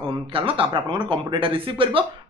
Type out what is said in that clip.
କାରଣ ତାପରେ ଆପଣଙ୍କର କମ୍ପ୍ୟୁଟର ରିସିଭ୍ କରିବ।